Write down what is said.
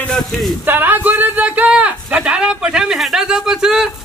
નથી. તારા ગોરે રકા ગધારા પઠામ હેડા છે પછી.